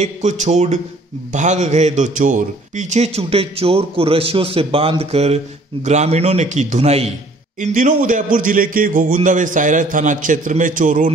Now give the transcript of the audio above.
एक को छोड़ भाग गए दो चोर। पीछे छूटे चोर को रस्सियों से बांधकर ग्रामीणों ने की धुनाई। इन दिनों उदयपुर जिले के गोगुंदा व सायरा थाना क्षेत्र में चोरों